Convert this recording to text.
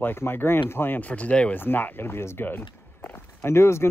Like, my grand plan for today was not going to be as good. I knew it was going